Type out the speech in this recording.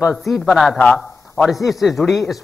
Seat बनाया था और इसी से जुड़ी इस।